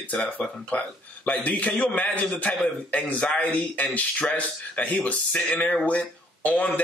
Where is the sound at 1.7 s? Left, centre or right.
Centre.